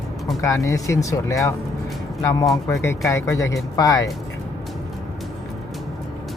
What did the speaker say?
โครงการนี้สิ้นสุดแล้ว เรามองไปไกลๆก็จะเห็นป้าย